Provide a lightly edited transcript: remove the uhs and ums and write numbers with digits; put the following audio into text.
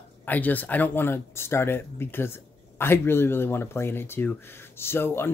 I don't want to start it because I really, really want to play in it too. So